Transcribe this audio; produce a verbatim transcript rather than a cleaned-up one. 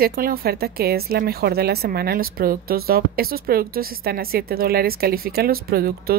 Con la oferta que es la mejor de la semana en los productos Dove. Estos productos están a siete dólares, califican los productos.